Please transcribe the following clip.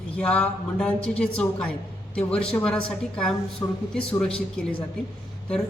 ह्या मंडळांचे जे चौक आहेत ते वर्षभरासाठी कायमस्वरूपी ते सुरक्षित केले जातील. तर.